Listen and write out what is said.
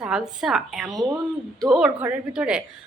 Salsa এমন দৌড় ঘরের ভিতরে।